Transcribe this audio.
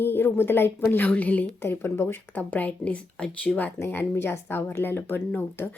रूममध्ये लाईट पण लावलेली, तरी पण बघू शकता ब्राईटनेस अजिबात नाही आणि मी जास्त आवरलेलं पण नव्हतं.